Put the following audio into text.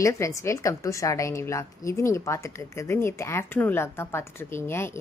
Hello friends, welcome to ஷாடைனி vlog. இது நீங்கள் பார்த்துட்டு இருக்கிறது நேற்று ஆஃப்டர்நூன் விலாக் தான் பார்த்துட்ருக்கீங்க.